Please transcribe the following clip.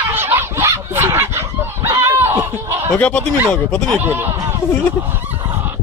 Ну-ка, подними ногу, подними, Коля.